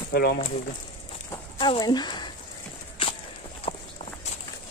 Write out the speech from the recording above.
Solo vamos a hacer. Ah, bueno.